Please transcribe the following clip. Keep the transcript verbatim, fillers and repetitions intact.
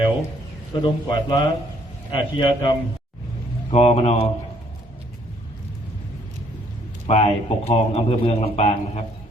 ว ระดมกวาดล้างอาชญากรรม กมน ฝ่ายปกครองอำเภอเมืองลำปางนะครับ